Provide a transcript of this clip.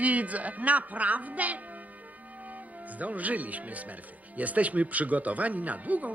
Widzę. Naprawdę? Zdążyliśmy, Smerfy. Jesteśmy przygotowani na długą